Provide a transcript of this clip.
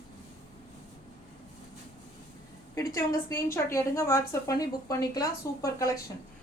பிடிச்சவங்க ஸ்க்ரீன்ஷாட் எடுங்க, வாட்ஸ்அப் பண்ணி புக் பண்ணிக்கலாம். Super collection.